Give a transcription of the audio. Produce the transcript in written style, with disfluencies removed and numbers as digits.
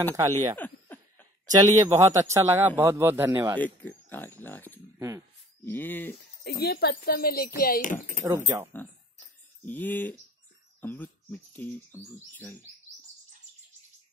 खा लिया। चलिए, बहुत अच्छा लगा, बहुत बहुत धन्यवाद। एक लास्ट में ये पत्ता मैं लेके आई। रुक जाओ। हाँ, ये अमृत मिट्टी, अमृत जल।